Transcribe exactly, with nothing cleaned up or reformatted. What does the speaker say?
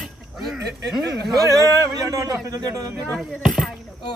ए, ए, ए, ए, भैया हटो हटो, जल्दी हटो, जल्दी हटो।